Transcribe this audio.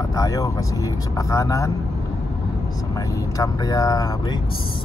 Tayo kasi sa pakanan sa may Cambria Bridge.